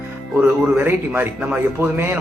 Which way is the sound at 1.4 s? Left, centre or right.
Centre.